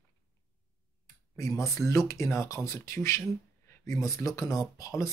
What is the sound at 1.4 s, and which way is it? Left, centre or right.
Speech, left.